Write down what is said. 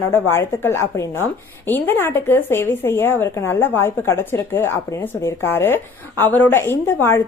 வாழ்த்துக்கள் அப்படின்னும் இந்த நாட்டுக்கு சேவை செய்ய அவருக்கு நல்ல வாய்ப்பு கிடைச்சிருக்கு அப்படின்னு சொல்லியிருக்காரு. அவரோட இந்த வாழ்த்து.